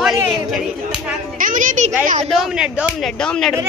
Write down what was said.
वाली गेम चली। मुझे बीच में 2 minute 2 minute 2 minute.